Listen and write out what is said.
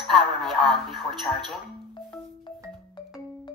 Power me on before charging.